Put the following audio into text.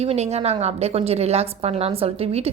ஈவினிங்காக நாங்கள் அப்படியே கொஞ்சம் ரிலாக்ஸ் பண்ணலான்னு சொல்லிட்டு வீட்டுக்கு.